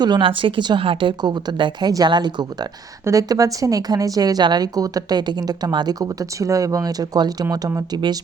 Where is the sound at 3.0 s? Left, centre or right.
Right.